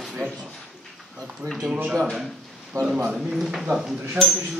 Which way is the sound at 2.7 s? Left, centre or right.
Right.